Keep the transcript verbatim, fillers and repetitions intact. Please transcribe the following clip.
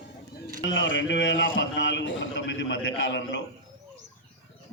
రెండు వేల పద్నాలుగు పంతొమ్మిది మధ్యకాలంలో.